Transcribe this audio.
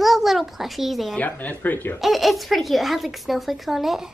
Little plushies and Yep, and it's pretty cute. It's pretty cute. It has like snowflakes on it.